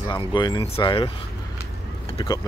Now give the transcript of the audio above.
I'm going inside to pick up the